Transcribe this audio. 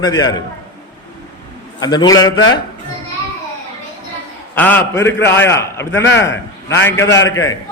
யாரு? அந்த நூலகத்தை பெருக்கிற ஆயா, அப்படித்தானே? நான் இங்கதான் இருக்கேன்.